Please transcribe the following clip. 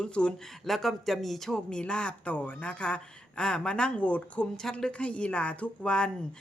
00 แล้วก็จะมีโชคมีลาภต่อนะคะมานั่งโหวตคมชัดลึกให้อีหลาทุกวัน